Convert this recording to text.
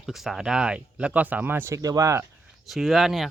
ปรึกษาได้ แล้วก็สามารถเช็คได้ว่าเชื้อเนี่ย